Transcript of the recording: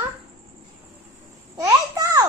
এই তো।